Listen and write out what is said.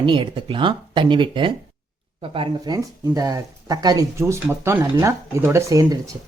பண்ணி எடுத்துக்கலாம் தண்ணி விட்டு. இப்போ பாருங்கள் ஃப்ரெண்ட்ஸ், இந்த தக்காளி ஜூஸ் மொத்தம் நல்லா இதோட சேர்ந்துடுச்சு.